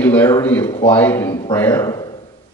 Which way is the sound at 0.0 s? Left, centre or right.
Centre.